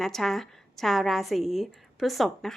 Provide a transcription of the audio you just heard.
นะจ๊ะชาวราศีพฤษภนะคะ